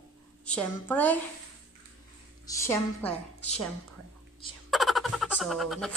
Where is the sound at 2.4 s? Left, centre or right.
Centre.